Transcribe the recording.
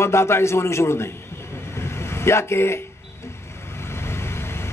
दात आळीस होणे सोडू नाही. याके?